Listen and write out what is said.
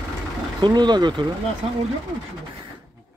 Pulluğu da götürün. Allah sen orada yok mu şurada?